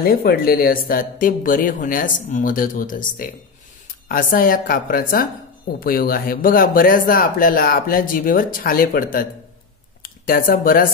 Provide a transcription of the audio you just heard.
पडलेले असतात ते बरे होण्यास मदत होत असते. असा या कापराचा उपयोग आहे. बघा, बऱ्याचदा आपल्याला आपल्या जिभेवर छाले पडतात, त्याचा बराच.